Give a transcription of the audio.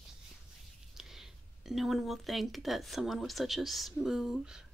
No one will think that someone with such a smooth,